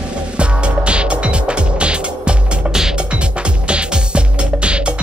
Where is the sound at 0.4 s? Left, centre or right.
Right.